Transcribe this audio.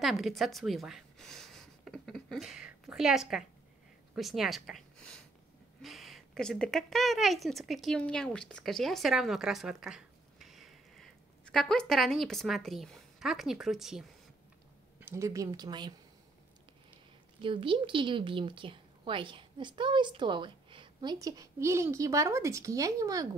Там, говорит, Цацуева. Пухляшка, вкусняшка. Скажи, да какая разница, какие у меня ушки? Скажи, я все равно красотка. С какой стороны не посмотри, как ни крути. Любимки мои. Любимки, любимки. Ой, ну что вы, что вы. Ну эти беленькие бородочки я не могу.